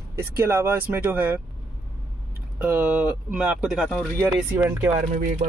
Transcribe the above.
इसके अलावा इसमें जो है मैं आपको दिखाता हूँ rear AC vent के बारे में भी एक बार।